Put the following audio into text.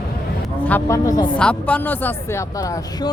56। 56 চাচ্ছে আপনারা।